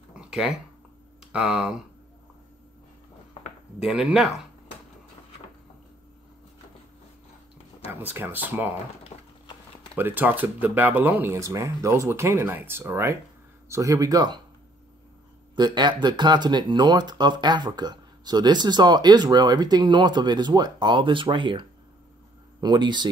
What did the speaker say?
Okay. Then and now. That one's kind of small. But it talks of the Babylonians, man. Those were Canaanites, all right? So here we go. The continent north of Africa. So this is all Israel. Everything north of it is what? All this right here. And what do you see?